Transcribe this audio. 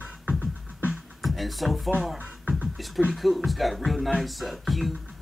And so far, it's pretty cool. It's got a real nice Q.